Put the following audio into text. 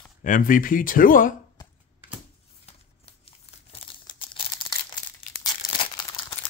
MVP Tua.